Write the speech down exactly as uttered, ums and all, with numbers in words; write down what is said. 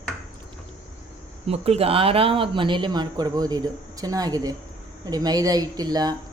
ಮಕ್ಳಿಗೆ ಆರಾಮಾಗಿ ಮನೆಯಲ್ಲೇ ಮಾಡಿಕೊಡ್ಬೋದು ಇದು. ಚೆನ್ನಾಗಿದೆ ನೋಡಿ, ಮೈದಾ ಹಿಟ್ಟಿಲ್ಲ.